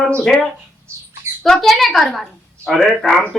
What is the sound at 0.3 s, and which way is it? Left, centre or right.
Speech, centre.